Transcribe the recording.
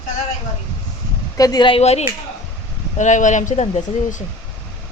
कधी? रविवारी. रविवारी आमच्या धंद्याचा दिवस आहे.